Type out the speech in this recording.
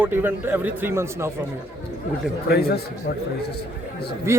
Event every 3 months now from here. Good. Prizes? What prizes? We